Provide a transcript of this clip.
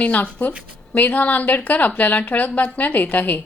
नागपूर. मेधा नांदेडकर आपल्याला ठळक बातम्या देत आहे.